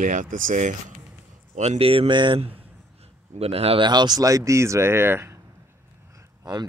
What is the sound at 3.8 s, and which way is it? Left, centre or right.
Speech, right.